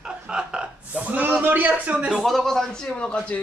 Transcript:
普通のリアクションです。どこどこさんチームの勝ち。